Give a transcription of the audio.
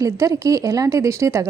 వీళ్ళిద్దరికీ ఎలాంటి దిష్టి తగ.